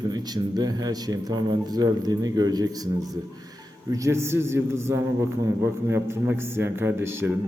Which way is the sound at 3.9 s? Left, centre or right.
Centre.